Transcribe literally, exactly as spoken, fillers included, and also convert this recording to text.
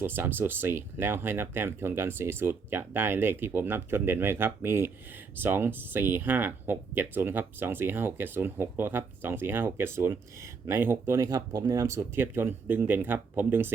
สูตร สาม สูตร สี่ แล้วให้นับแต้มชนกัน สี่ สูตรจะได้เลขที่ผมนับชนเด่นไว้ครับ มี สอง สี่ ห้า หก เจ็ด ศูนย์ ครับ สอง สี่ ห้า หก เจ็ด ศูนย์ หก ตัวครับ สอง สี่ ห้า หก เจ็ด ศูนย์ ใน หก ตัวนี้ครับผมแนะนำสูตรเทียบชนดึงเด่นครับผมดึง